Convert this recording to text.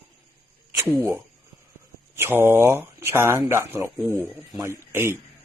ឈួ ឆឆាងដាក់ស្រអួ ไม่เอก។